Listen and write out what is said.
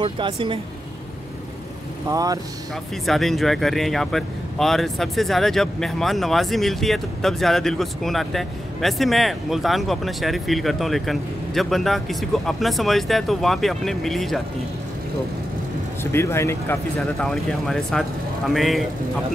Coat Qasim में और काफ़ी ज़्यादा इंजॉय कर रहे हैं यहाँ पर। और सबसे ज़्यादा जब मेहमान नवाजी मिलती है तो तब ज़्यादा दिल को सुकून आता है। वैसे मैं मुल्तान को अपना शहर ही फील करता हूँ, लेकिन जब बंदा किसी को अपना समझता है तो वहाँ पे अपने मिल ही जाती हैं। तो शबीर भाई ने काफ़ी ज़्यादा तावन किया हमारे साथ, हमें अपना।